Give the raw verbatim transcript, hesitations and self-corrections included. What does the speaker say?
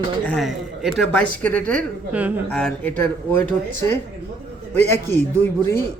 হ্যাঁ, এটা বাইশ ক্যারেটের, আর এটার ওয়েট হচ্ছে ওই একই দুই ভরি।